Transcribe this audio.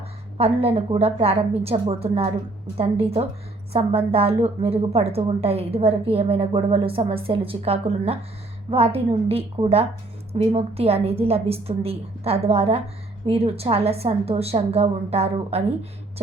పనులను కూడా ప్రారంభించబోతున్నారు. తండ్రితో సంబంధాలు మెరుగుపడుతూ ఉంటాయి. ఇదివరకు ఏమైనా గొడవలు, సమస్యలు, చికాకులున్న వాటి నుండి కూడా విముక్తి అనేది లభిస్తుంది. తద్వారా వీరు చాలా సంతోషంగా ఉంటారు అని.